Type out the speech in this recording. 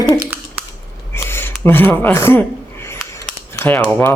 นะครับ เขย่าว่า